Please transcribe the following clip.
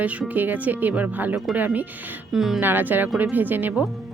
শুকিয়ে গেছে। এবার ভালো করে আমি নাড়াচাড়া করে ভেজে নেব।